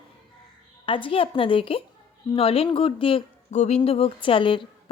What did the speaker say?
আজকে আপনাদেরকে নলেন গুড় দিয়ে গোবিন্দভোগ চালের।